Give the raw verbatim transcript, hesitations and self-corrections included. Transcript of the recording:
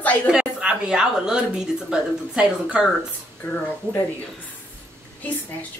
Potato. I mean, I would love to be the, but the potatoes and curds. Girl, who that is? He snatched.